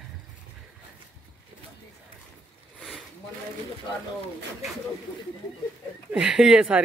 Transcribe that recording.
ये सारी।